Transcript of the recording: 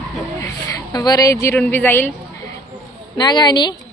बरं आहे, जिरून बी जाईल ना गाणी.